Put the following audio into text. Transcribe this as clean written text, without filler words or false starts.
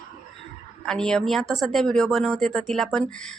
आणि मी आता सध्या व्हिडिओ बनवते, तर तिला पण.